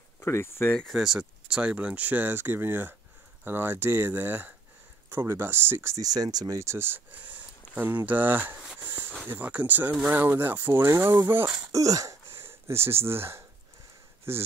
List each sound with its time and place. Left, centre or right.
0.2 s speech: left
0.8 s speech: centre; by 5.9 s right
5.9 s speech: right
6.6 s speech: right
9.9 s speech: centre
10.2 s speech: right
11.7 s speech: right